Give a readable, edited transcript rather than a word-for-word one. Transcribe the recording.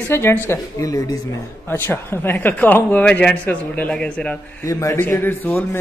इसका जेंट्स का? ये लेडीज में है। अच्छा, मैं का काम हुआ है, जेंट्स का सूट है लगा ऐसे रात। ये मेडिकेटेड सोल में।